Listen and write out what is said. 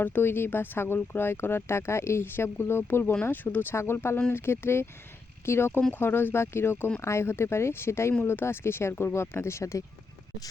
তৈরি বা ছাগল ক্রয় করার টাকা এই হিসাবগুলো বলবো না, শুধু ছাগল পালনের ক্ষেত্রে কীরকম খরচ বা কীরকম আয় হতে পারে সেটাই মূলত আজকে শেয়ার করব আপনাদের সাথে।